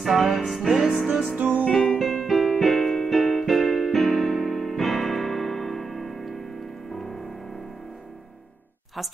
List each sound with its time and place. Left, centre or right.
0.0 s music: centre
1.3 s music: right
1.6 s music: centre
2.2 s keyboard: centre